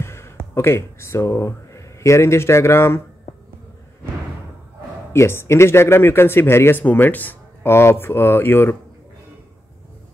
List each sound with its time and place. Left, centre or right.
0.0 s a sound: left
0.6 s speech: left
5.1 s speech: left